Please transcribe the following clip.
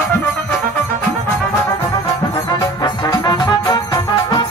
(no speech)